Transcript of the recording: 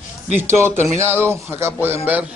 Listo, terminado. Acá pueden ver.